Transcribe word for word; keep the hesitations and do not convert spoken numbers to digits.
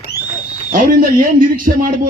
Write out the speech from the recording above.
ಅವರಿಂದ ಏನ್ ನಿರೀಕ್ಷೆ ಮಾಡಬಹುದು?